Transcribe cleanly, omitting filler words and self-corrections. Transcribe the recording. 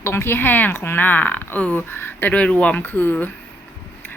ตรงที่แห้งของหน้า เออ แต่โดยรวมคือ